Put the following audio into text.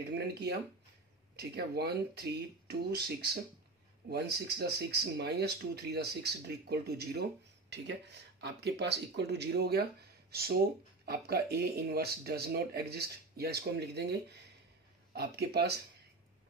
Determinant किया, ठीक है, 1 3 2 6 1 6 6 minus 2 3 6 equal to 0, ठीक है, आपके पास equal to 0 हो गया। सो आपका A inverse does not exist, या इसको हम लिख देंगे आपके पास।